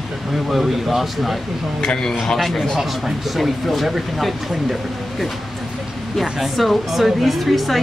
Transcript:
Where were we last night? Canyon Hot Springs. Canyon Hot Springs. So we filled everything up, cleaned everything. Good. Yeah, Okay. so these three sites.